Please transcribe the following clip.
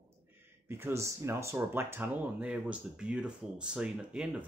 Because, you know, I saw a black tunnel and there was the beautiful scene at the end of